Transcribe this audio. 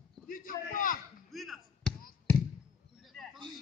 Витя, пас! Вынос!